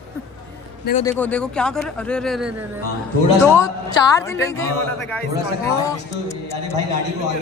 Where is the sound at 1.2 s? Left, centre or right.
Centre.